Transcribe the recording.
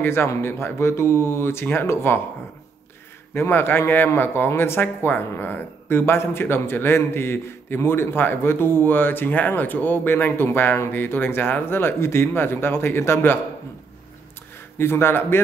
Cái dòng điện thoại Vertu chính hãng độ vỏ. Nếu mà các anh em mà có ngân sách khoảng từ 300 triệu đồng trở lên thì mua điện thoại Vertu chính hãng ở chỗ bên anh Tùng Vàng thì tôi đánh giá rất là uy tín và chúng ta có thể yên tâm được. Như chúng ta đã biết.